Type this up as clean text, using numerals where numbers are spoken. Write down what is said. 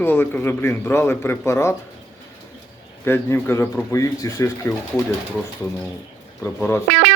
Каже, блін, брали препарат. 5 днів, каже, пропоїв, ці шишки уходять просто, ну, препарат.